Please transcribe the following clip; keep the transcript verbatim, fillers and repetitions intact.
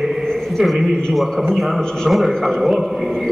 Potevi venire giù a Camugnano, ci sono delle case vuote.